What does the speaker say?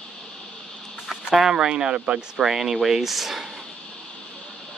I'm running out of bug spray anyways.